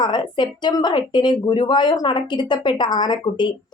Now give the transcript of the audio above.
September 8-ന് Guruvayur നടക്കിരുത്തപ്പെട്ട ആനക്കുട്ടി.